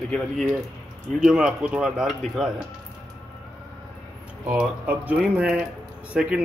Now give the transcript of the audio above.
लेकिन अभी ये वीडियो में आपको थोड़ा डार्क दिख रहा है। और अब जो ही मैं सेकंड